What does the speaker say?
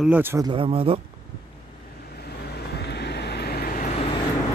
ولات في هذا العام هذا.